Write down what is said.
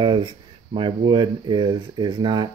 My wood is not